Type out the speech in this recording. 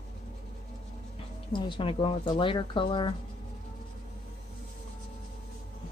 I just want to go in with a lighter color.